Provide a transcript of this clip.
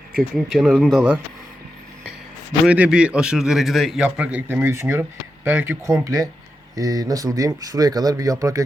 Kökün kenarındalar. Buraya da bir aşırı derecede yaprak eklemeyi düşünüyorum. Belki komple nasıl diyeyim, şuraya kadar bir yaprak.